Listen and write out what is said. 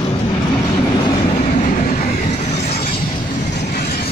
(no speech)